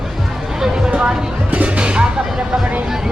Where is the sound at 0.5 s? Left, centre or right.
Centre.